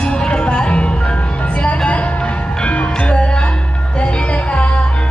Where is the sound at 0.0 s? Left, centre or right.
Left.